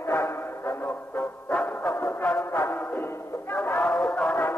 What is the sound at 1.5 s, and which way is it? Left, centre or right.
Music, centre.